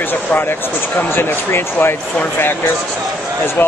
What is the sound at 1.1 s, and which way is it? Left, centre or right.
Speech, left.